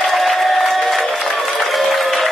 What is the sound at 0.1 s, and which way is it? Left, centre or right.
Applause, centre.